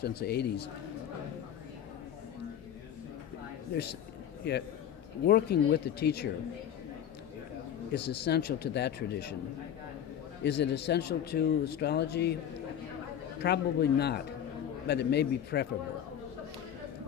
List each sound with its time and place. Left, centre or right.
0.0 s speech: left
4.4 s speech: left
7.9 s speech: left
10.4 s speech: left
13.4 s speech: left